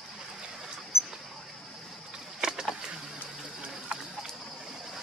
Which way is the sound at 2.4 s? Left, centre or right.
Centre.